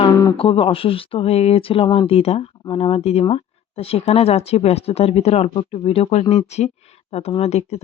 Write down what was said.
খুব অসুস্থ হয়ে গিয়েছিলো আমার দিদা, মানে আমার দিদিমা। তো সেখানে যাচ্ছি, ব্যস্ততার ভিতরে অল্প একটু ভিডিও করে নিচ্ছি, তা তোমরা দেখতে।